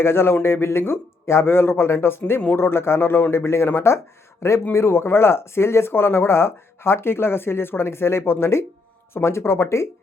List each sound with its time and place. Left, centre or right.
0.0 s speech: left
4.7 s speech: left